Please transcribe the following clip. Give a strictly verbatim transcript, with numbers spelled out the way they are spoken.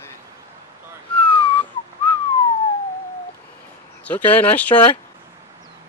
It's okay, nice try.